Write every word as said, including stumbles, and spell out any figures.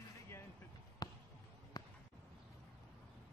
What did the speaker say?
Again.